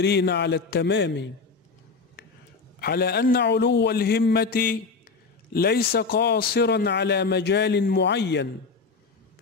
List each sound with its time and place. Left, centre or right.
0.0 s a man's voice: left
2.8 s a man's voice: left